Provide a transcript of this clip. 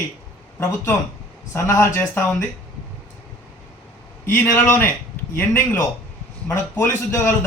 ప్రభుత్వం సన్నాహాలు చేస్తూ ఉంది. ఈ నెలలోనే ఎండింగ్లో మనకు పోలీసు ఉద్యోగాలు.